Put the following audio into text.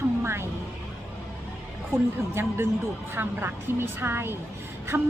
ทำไม คุณถึงยังดึงดูดความรักที่ไม่ใช่ทำ